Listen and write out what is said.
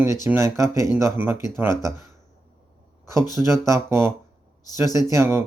짚라인 카페 인도 한 바퀴 돌았다. 컵 수저 닦고 수저 세팅하고.